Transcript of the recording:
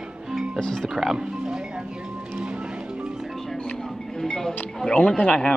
This is the crab. The only thing I have